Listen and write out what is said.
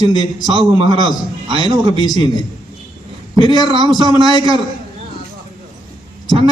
సాహు మహారాజ్, ఆయన ఒక బీసీనే. పెరియార్ రామస్వామి నాయకర్.